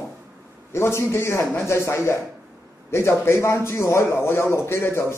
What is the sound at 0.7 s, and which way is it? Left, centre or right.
A man's voice, left.